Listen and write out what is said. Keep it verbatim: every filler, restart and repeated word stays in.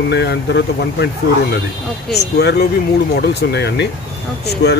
ఉన్నాయి. అండ్ తర్వాత one point four ఉన్నది. ఓకే. స్క్వేర్ లో బి మూడు మోడల్స్ ఉన్నాయి అన్ని. ఓకే. స్క్వేర్.